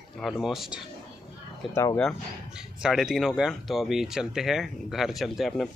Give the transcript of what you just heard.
Almost कितना हो गया, 3:30 हो गया। तो अभी चलते हैं घर, चलते हैं अपने।